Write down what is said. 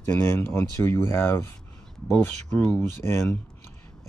In until you have both screws in.